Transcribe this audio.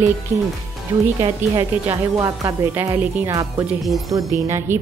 लेकिन जूही कहती है कि चाहे वो आपका बेटा है लेकिन आपको जहेज़ तो देना ही।